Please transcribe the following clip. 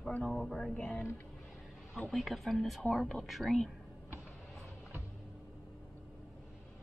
Over and over again. I'll wake up from this horrible dream.